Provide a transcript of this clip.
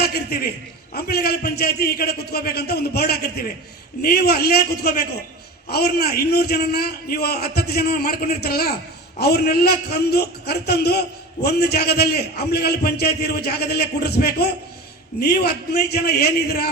ಹಾಕಿರ್ತೀವಿ. ಅಂಬಲಿಗಾಲ ಪಂಚಾಯತಿ ಈ ಕಡೆ ಕುತ್ಕೋಬೇಕಂತ ಒಂದು ಬೋರ್ಡ್ ಹಾಕಿರ್ತೀವಿ. ನೀವು ಅಲ್ಲೇ ಕುತ್ಕೋಬೇಕು. ಅವ್ರನ್ನ 200 ಜನನ ನೀವು 10-10 ಜನ ಮಾಡ್ಕೊಂಡಿರ್ತಾರಲ್ಲ, ಅವ್ರನ್ನೆಲ್ಲ ಕರ್ತಂದು ಒಂದು ಜಾಗದಲ್ಲಿ, ಅಂಬ್ಲಿಗಾಲ ಪಂಚಾಯತಿ ಇರುವ ಜಾಗದಲ್ಲೇ ಕೂಡಿಸ್ಬೇಕು. ನೀವು 15 ಜನ ಏನಿದ್ರ.